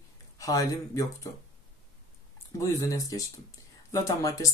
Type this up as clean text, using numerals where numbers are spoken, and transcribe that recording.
halim yoktu. Bu yüzden es geçtim. Zaten makyaj